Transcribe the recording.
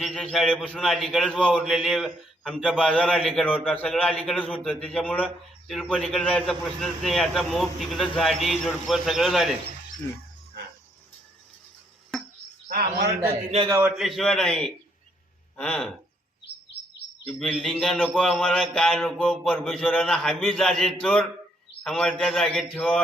शाळेपासून अलीकडेच वावरलेले, आमचा बाजार अलीकडे होता, सगळं अलीकडेच होतं. त्याच्यामुळं तिकडं पलीकडे जायचा प्रश्नच नाही. आता मोप तिकडं झाडी झुडपं सगळं झाले. हा, आम्हाला त्या जुन्या गावातल्याशिवाय नाही. हां, ती बिल्डिंगा नको आम्हाला, काय नको. परमेश्वरानं हमी जागे तर आम्हाला त्या जागेत ठेवा.